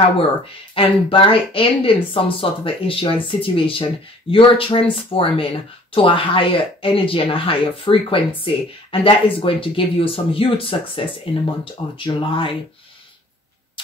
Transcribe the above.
Power. And by ending some sort of an issue and situation, you're transforming to a higher energy and a higher frequency. And that is going to give you some huge success in the month of July.